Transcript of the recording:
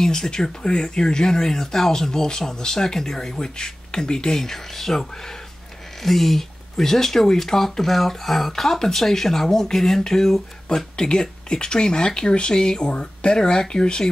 Means that you're generating 1,000 volts on the secondary, which can be dangerous. So the resistor we've talked about, compensation I won't get into, but to get extreme accuracy or better accuracy.